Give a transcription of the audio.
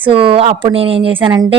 so అప్పుడు నేను ఏం చేశానంటే